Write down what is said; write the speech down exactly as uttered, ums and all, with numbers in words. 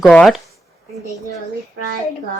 God. And they glorified God.